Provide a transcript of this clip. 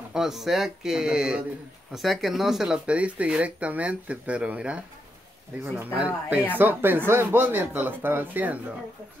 O sea que no se lo pediste directamente, pero mira, dijo la Mari, pensó en vos mientras lo estaba haciendo.